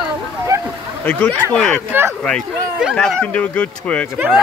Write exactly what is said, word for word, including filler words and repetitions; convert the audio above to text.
A good twerk. Right. Kath can do a good twerk, apparently.